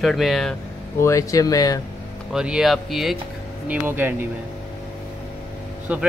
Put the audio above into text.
में है, OHM में है और ये आपकी एक नीमो कैंडी में है। सो।